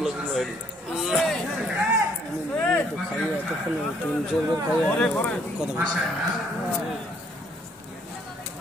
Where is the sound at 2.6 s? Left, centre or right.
Centre.